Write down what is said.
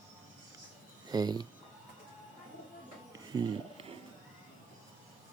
এই।